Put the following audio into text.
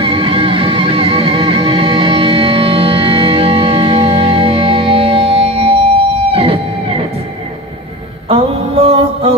Allah.